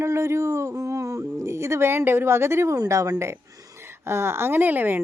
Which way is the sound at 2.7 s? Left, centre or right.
Right.